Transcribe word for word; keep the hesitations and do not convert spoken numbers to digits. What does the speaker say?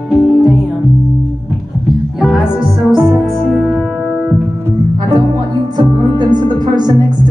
Damn. Your eyes are so sexy. I don't want you to work them to the person next to